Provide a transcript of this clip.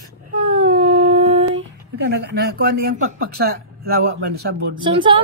Ay. Naka nakuan iyang pakpak sa lawa man sabod. So, unsa?